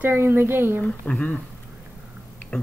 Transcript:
During the game. Mm-hmm.